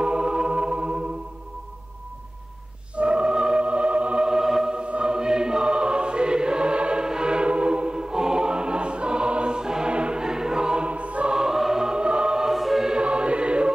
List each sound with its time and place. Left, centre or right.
0.0 s music: right
3.0 s music: right
4.3 s music: centre
4.7 s music: right
10.9 s music: right
11.3 s music: centre
12.0 s music: right
12.4 s choir: centre
12.8 s music: right